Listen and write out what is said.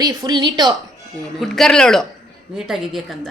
Full NEET, good girl ಅವಳು. ನೀಟಾಗಿದೆಯಾ ಕಂದ?